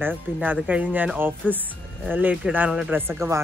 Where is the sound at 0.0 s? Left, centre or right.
Centre.